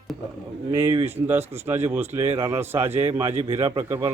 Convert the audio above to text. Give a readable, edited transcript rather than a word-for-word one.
मी विष्णुदास कृष्णाजी भोसले, राहणार साजे, माजी भिरा प्रकल्प.